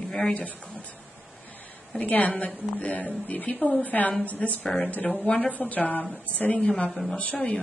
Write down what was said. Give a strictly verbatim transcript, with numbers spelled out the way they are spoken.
Very difficult. But again, the, the, the people who found this bird did a wonderful job setting him up, and we'll show you.